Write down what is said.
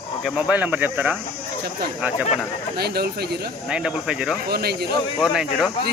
Okay, mobile number చెప్తారా? చెప్తాను. చెప్పండి అన్న. 9550. 9550. 490. 490.